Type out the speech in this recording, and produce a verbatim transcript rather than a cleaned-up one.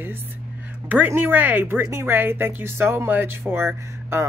Brittany Ray. Brittany Ray, thank you so much for um,